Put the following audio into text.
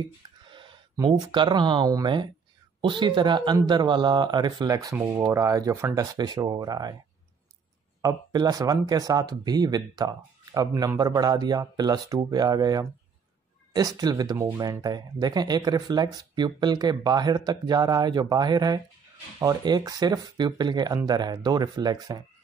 Move कर रहा हूँ मैं, उसी तरह अंदर वाला रिफ्लेक्स मूव हो रहा है जो फंडस पे शो हो रहा है। अब +1 के साथ भी विद था, अब नंबर बढ़ा दिया, +2 पे आ गए हम, still with movement है। देखें एक रिफ्लेक्स प्यूपिल के बाहर तक जा रहा है जो बाहर है, और एक सिर्फ प्यूपिल के अंदर है, दो रिफ्लेक्स हैं।